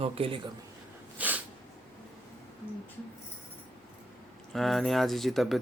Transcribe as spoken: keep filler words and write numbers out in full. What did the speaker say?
हो, केली कमी. आणि आजीची तब्येत.